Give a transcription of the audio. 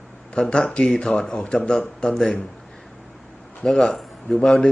ทันทกีถอดออกจากตำแหน่ง แล้วก็อยู่มา